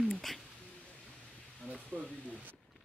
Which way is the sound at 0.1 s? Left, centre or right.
Centre.